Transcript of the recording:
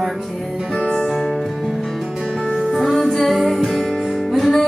Our kids. From the day when they